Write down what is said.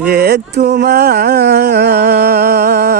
তোমার।